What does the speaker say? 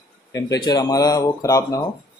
Temperature हमारा वो ख़राब ना हो।